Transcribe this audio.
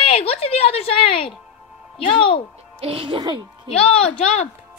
Hey, go to the other side. Yo. Yo, jump.